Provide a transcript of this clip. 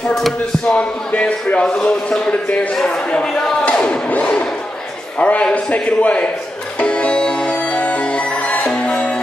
Interpret this song through dance for y'all. It's a little interpretive dance song for y'all. All right, let's take it away.